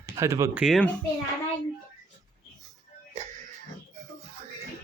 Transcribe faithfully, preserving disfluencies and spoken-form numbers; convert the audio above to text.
Hadi bakayım. Hep beraber gidelim.